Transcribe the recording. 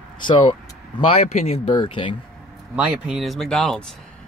So, my opinion, Burger King. My opinion is McDonald's.